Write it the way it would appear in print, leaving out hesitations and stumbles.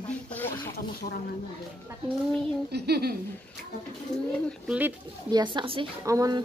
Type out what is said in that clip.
Pelit biasa sih, oman.